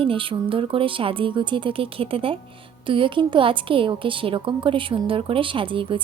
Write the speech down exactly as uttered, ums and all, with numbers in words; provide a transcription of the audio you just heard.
দিনে সুন্দর করে সাজিয়ে গুছিয়ে তোকে খেতে দেয়, তুইও কিন্তু আজকে ওকে সেরকম করে সুন্দর করে সাজিয়ে গুছিয়ে।